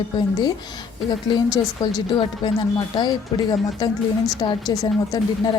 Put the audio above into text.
అయిపోయింది. ఇక క్లీన్ చేసుకోవాలి, జిడ్డు పట్టిపోయింది అనమాట. ఇప్పుడు ఇక మొత్తం క్లీనింగ్ స్టార్ట్ చేశాను. మొత్తం డిన్నర్.